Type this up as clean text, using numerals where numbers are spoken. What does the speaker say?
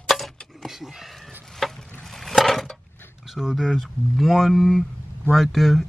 So there's one right there.